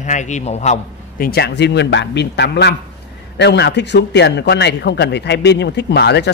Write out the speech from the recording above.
2 GB màu hồng, tình trạng zin nguyên bản, pin 85. Đây, ông nào thích xuống tiền con này thì không cần phải thay pin, nhưng mà thích mở ra cho.